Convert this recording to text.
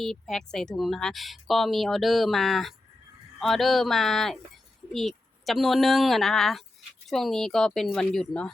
แพ็คใส่ถุงนะคะ ก็มีออเดอร์มา อีกจำนวนหนึ่งอะนะคะ ช่วงนี้ก็เป็นวันหยุดเนาะ